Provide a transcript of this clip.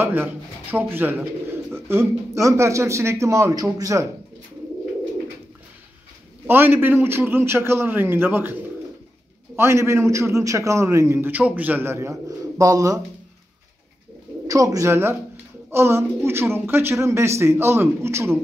Abiler. Çok güzeller. Ön perçem sinekli mavi. Çok güzel. Aynı benim uçurduğum çakalın renginde bakın. Aynı benim uçurduğum çakalın renginde. Çok güzeller ya. Ballı. Çok güzeller. Alın, uçurun, kaçırın, besleyin. Alın, uçurun.